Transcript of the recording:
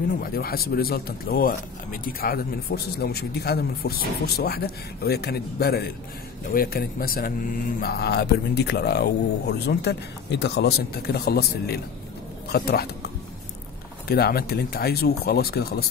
منهم، وبعدين أروح حاسب ال resultant لو هو مديك عدد من ال forces، لو مش مديك عدد من ال forces، force واحدة، لو هي كانت parallel، لو هي كانت مثلا مع perpendicular أو horizontal، انت خلاص، انت كده خلصت الليلة، خدت راحتك كده، عملت اللي انت عايزه وخلاص كده خلصت.